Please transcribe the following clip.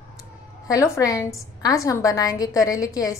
Hello friends, आज हम बनाएंगे करेले की।